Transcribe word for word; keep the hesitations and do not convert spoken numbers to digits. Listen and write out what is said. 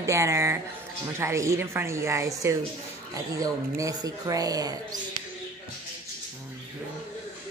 Dinner. I'm gonna try to eat in front of you guys too. Got these old messy crabs. Mm-hmm.